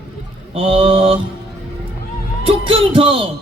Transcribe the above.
조금 더.